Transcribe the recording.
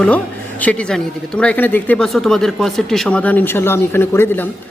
হলো সেটি জানিয়ে দিবে। তোমরা এখানে দেখতে পাচ্ছ তোমাদের ক সেটটির সমাধান ইনশাল্লাহ আমি এখানে করে দিলাম।